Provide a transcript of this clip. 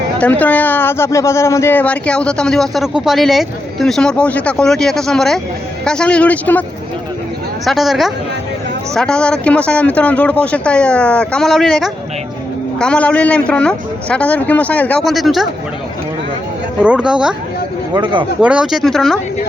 तर मित्रांनो, आज आपल्या बाजारामध्ये बारकी अवदातामध्ये वाजता खूप आलेले आहेत. तुम्ही समोर पाहू शकता, क्वालिटी एकच नंबर आहे. काय सांगली जोडीची किंमत? 60,000 का? 60,000 किंमत सांगा मित्रांनो. जोड पाहू शकता. कामाला लावलेली आहे का? कामाला लावलेली नाही मित्रांनो. 60,000 किंमत सांगाल. गाव कोणतं आहे तुमचं? रोडगाव का? वडगाव. वडगावचे आहेत मित्रांनो.